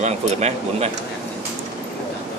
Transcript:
บ้างฝืดไหมหมุนไป